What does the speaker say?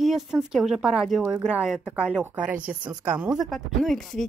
Рождественские, уже по радио играет такая легкая рождественская музыка. Ну и к свече.